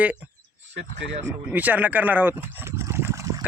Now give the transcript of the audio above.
शेतकरी विचारणा करणार आहोत.